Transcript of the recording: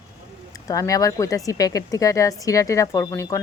তো আমি আবার কইতাছি প্যাকেট থেকে এটা সিরা টিরা পড়বনি।